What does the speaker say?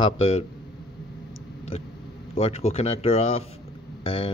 Pop the electrical connector off and